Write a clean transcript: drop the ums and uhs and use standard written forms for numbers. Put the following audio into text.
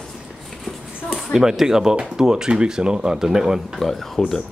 It might take about 2 or 3 weeks, you know, the neck one, like hold it.